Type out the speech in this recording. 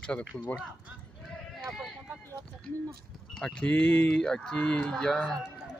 De fútbol. Aquí ya.